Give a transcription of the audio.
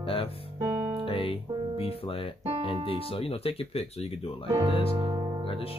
F, A, B flat, and D. So, you know, take your pick. So you could do it like this, like I just